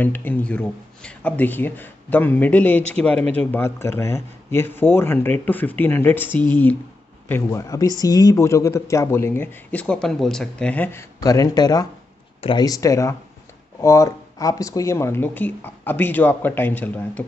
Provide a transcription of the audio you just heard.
In Europe. अब देखिए the middle age के बारे में जो बात कर रहे हैं ये 400 टू 1500 CE पे हुआ है। अभी CE पूछोगे तो क्या बोलेंगे, इसको अपन बोल सकते हैं current era, Christ era, और आप इसको ये मान लो कि अभी जो आपका टाइम चल रहा है तो।